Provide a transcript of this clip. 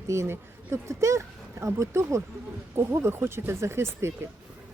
Дитини, тобто те або того, кого ви хочете захистити.